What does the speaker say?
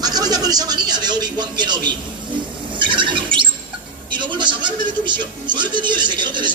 Acaba ya con esa manía de Obi-Wan Kenobi. Y no vuelvas a hablarme de tu misión. Suerte tienes de que no te des.